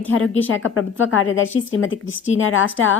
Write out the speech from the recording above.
ఆరోగ్య శాఖ ప్రభుత్వ కార్యదర్శి శ్రీమతి క్రిస్టీనా, రాష్ట్ర